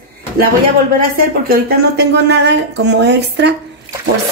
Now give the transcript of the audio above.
La voy a volver a hacer porque ahorita no tengo nada como extra. Por